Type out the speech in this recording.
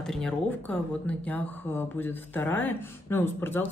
Тренировка, вот на днях будет вторая. Ну, спортзал.